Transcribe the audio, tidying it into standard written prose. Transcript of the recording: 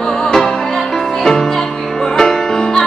Every feeling, every word.